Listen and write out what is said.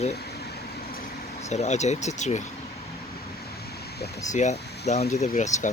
Sarı acayip titriyor. Bakın siyah daha önce de biraz çıkarmış.